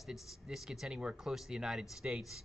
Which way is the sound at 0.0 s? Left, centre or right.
Centre.